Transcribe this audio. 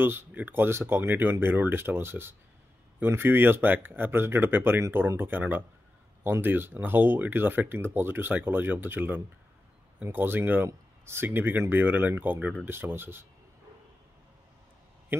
It causes a cognitive and behavioral disturbances. Even few years back, I presented a paper in Toronto, Canada on this and how it is affecting the positive psychology of the children and causing a significant behavioral and cognitive disturbances. In